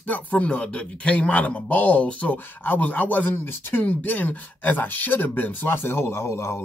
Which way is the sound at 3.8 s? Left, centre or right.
Left.